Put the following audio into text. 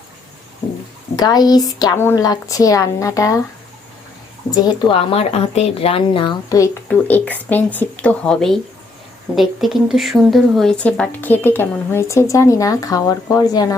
Guys, কেমন লাগছে রান্নাটা? যেহেতু আমার হাতের রান্না, তো একটু এক্সপেন্সিভ তো হবেই। দেখতে কিন্তু সুন্দর হয়েছে, বাট খেতে কেমন হয়েছে জানি না, খাওয়ার পর জানা।